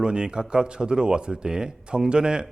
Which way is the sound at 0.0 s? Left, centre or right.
Right.